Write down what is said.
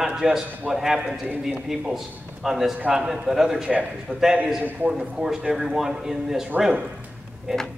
Not just what happened to Indian peoples on this continent, but other chapters. But that is important, of course, to everyone in this room. And